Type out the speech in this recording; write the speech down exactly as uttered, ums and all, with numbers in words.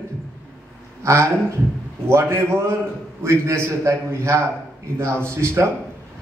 And whatever weaknesses that we have in our system.